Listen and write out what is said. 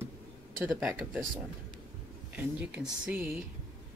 to the back of this one. And you can see.